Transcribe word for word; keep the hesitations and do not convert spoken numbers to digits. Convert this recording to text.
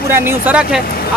पूरा न्यू सड़क है।